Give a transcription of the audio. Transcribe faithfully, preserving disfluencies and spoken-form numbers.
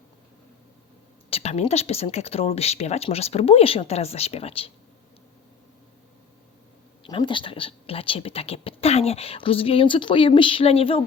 Czy pamiętasz piosenkę, którą lubisz śpiewać? Może spróbujesz ją teraz zaśpiewać? I mam też tak, dla ciebie takie pytanie rozwijające twoje myślenie, wyobraźnię.